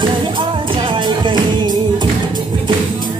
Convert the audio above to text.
आ जाए कहीं।